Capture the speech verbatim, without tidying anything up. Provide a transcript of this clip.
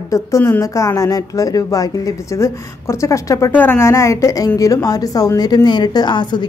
അടുത്ത് നിന്ന് കാണാനായിട്ടുള്ള ഒരു ഭാഗ്യം ലഭിച്ചത്. കുറച്ച് കഷ്ടപ്പെട്ടു ഇറങ്ങാനായിട്ട്, എങ്കിലും ആ ഒരു സൗന്ദര്യം നേരിട്ട് ആസ്വദിക്കും.